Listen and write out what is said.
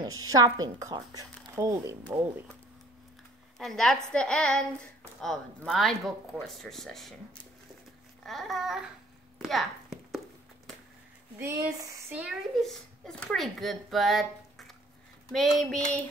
A shopping cart. Holy moly. And that's the end of my Bookquester session. Yeah. This series is pretty good, but maybe